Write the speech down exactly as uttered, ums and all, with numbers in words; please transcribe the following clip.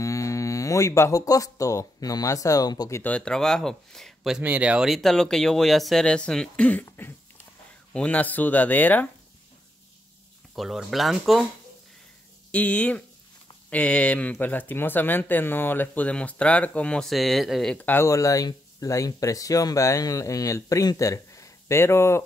Muy bajo costo, nomás a un poquito de trabajo. Pues mire, ahorita lo que yo voy a hacer es una sudadera color blanco y eh, pues lastimosamente no les pude mostrar cómo se eh, hago la, la impresión, ¿verdad? En, en el printer, pero.